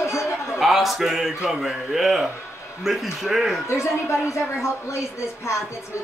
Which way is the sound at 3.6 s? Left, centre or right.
Left.